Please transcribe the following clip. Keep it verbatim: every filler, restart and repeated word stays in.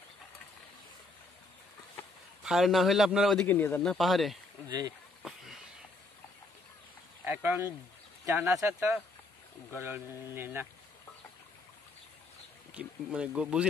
Fire না হলে আপনারা ওদিকে নিয়ে যান না পাহাড়ে? জি, এখন জানা আছে তো গরম না। কি মানে বুঝি।